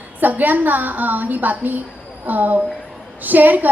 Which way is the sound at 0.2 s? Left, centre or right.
Right.